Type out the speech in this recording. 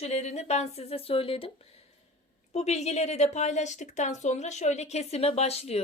Ölçülerini ben size söyledim. Bu bilgileri de paylaştıktan sonra şöyle kesime başlıyorum.